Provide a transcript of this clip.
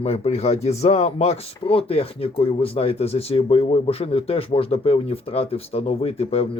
Бригаді. За Макс Про технікою, ви знаєте, за цією бойовою машиною теж можна певні втрати встановити, певні.